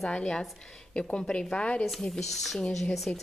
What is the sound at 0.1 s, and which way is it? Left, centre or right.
A woman's voice, left.